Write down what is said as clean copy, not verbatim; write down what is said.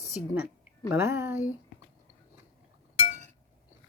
Segment. Bye-bye!